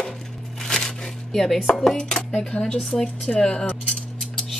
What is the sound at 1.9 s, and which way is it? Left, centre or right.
Speech, left.